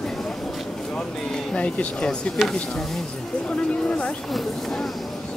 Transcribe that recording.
نه، یکیش کثیفه، یکیش تمیزه. فکر کنم یه دونه براش گذاشتم.